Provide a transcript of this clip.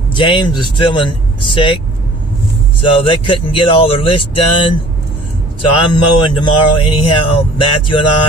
James was feeling sick, so they couldn't get all their list done. So I'm mowing tomorrow anyhow, Matthew and I.